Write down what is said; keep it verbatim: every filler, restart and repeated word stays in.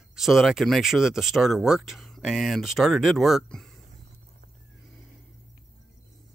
so that I could make sure that the starter worked, and the starter did work.